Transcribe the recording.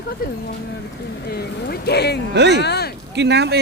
ก็ถึงงงกินเองอุ้ยเก่ง เฮ้ย มาก กินน้ำเอง